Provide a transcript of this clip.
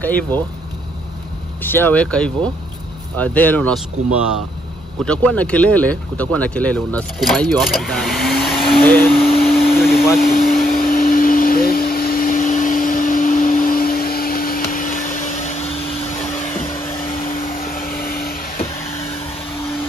Hivyo ushaweka hivyo, then unasukuma, kutakuwa na kelele, unasukuma hiyo hapo ndani, then hiyo ni vacuum. Okay.